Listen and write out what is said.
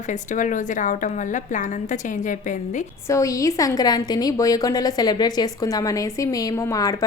Festival రోజు రావటం వల్ల ప్లాన్ అంతా చేంజ్ అయిపోయింది. సో ఈ సంక్రాంతిని బోయకొండలో సెలబ్రేట్ చేసుకుందాం అనేసి మేము మా.